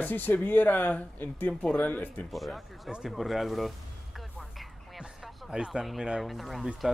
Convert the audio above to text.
Así se viera en tiempo real. Es tiempo real. Es tiempo real, bro. Ahí están, mira, un vistazo.